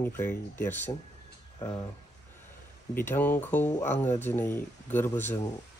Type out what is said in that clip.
आंनिफ्राय देरसिन। बिथांखौ आङो दिनै गोरबोजों।